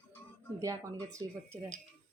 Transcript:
দেখ অনেকে শুয়ে পড়ছে, দেখ।